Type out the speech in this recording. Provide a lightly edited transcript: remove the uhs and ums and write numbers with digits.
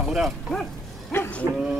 Hurá.